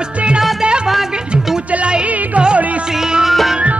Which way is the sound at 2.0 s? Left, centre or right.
Right.